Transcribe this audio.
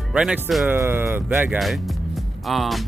Right next to that guy.